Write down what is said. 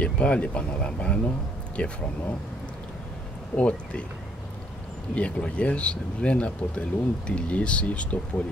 Και πάλι επαναλαμβάνω και φρονώ ότι οι εκλογές δεν αποτελούν τη λύση στο